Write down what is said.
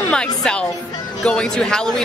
Myself going to Halloween.